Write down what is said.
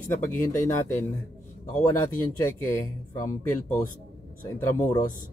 Na paghihintay natin, nakuha natin yung cheque from PhilPost sa Intramuros.